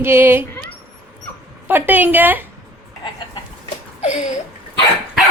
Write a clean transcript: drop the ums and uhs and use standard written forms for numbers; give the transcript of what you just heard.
இங்கே பட்டு எங்க?